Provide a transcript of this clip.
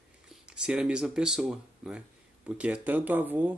ser a mesma pessoa, não é? Porque é tanto avô